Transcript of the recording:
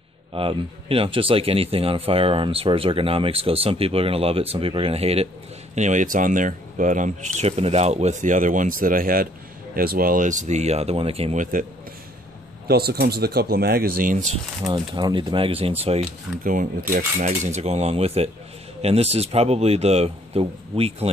You know, just like anything on a firearm as far as ergonomics goes, some people are going to love it, some people are going to hate it. Anyway, it's on there, but I'm stripping it out with the other ones that I had, as well as the one that came with it. It also comes with a couple of magazines. I don't need the magazines, so I'm going with the extra magazines that go along with it. And this is probably the weak link.